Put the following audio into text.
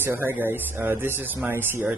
So hi guys, this is my CR.